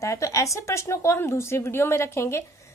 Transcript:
है। तो ऐसे प्रश्नों को हम दूसरे वीडियो में रखेंगे।